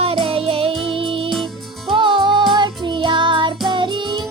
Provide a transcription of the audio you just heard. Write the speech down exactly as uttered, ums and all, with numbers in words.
போற்றியார்.